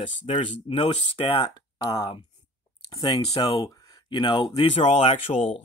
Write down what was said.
There's no stat thing, so, you know, these are all actual.